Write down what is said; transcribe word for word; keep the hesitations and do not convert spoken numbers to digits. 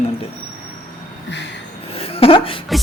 అంటే.